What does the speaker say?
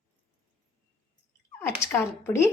ಅಚ್ಚ ಖಾರದ ಪುಡಿ.